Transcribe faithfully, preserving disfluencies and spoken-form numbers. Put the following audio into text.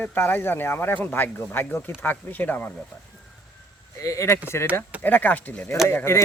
তারাই জানে। আমার এখন ভাগ্য, ভাগ্য কি থাকবে সেটা আমার ব্যাপার। এ- এটা কিসের? এটা এটা কাস্টিলের, এটা দেখা। এটা।